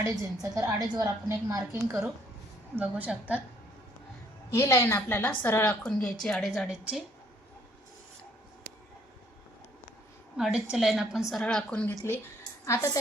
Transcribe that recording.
2.5 inch. तर 2.5वर आपण एक मार्किंग करू. बघू शकतात, ही लाईन आपल्याला सरळ आखून घ्यायची. अडीच अडीचची, अडीचची लाईन आपण सरळ आखून घेतली. आता.